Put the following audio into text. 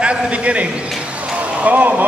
At the beginning. Oh.